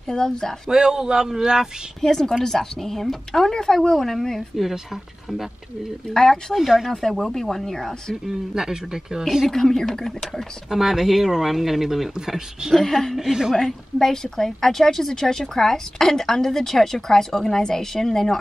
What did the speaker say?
He loves Zaffs. We all love Zaffs. He hasn't got a Zaffs near him. I wonder if I will when I move. You just have to come back to visit me. I actually don't know if there will be one near us. Mm-mm. That is ridiculous. Either come here or go to the coast. I'm either here or I'm going to be living at the coast. So. Yeah, either way. Basically, our church is a Church of Christ, and under the Church of Christ organization, they not